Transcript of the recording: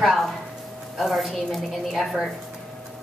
Proud of our team and the effort.